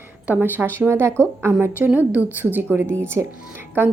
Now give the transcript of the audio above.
তো আমার শাশুড়িমা দেখো আমার জন্য দুধ সুজি করে দিয়েছে, কারণ।